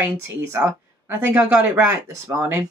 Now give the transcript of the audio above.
Brainteaser. I think I got it right this morning.